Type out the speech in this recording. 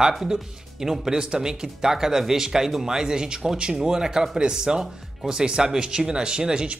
Rápido e num preço também que está cada vez caindo mais e a gente continua naquela pressão. Como vocês sabem, eu estive na China, a gente